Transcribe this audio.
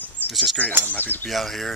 It's just great. I'm happy to be out here.